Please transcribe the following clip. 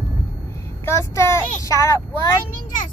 Goes to shout out one.